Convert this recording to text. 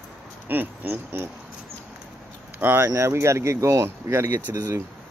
All right, now we got to get going. We got to get to the zoo.